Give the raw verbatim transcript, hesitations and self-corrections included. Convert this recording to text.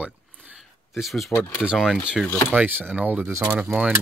This was what designed to replace an older design of mine.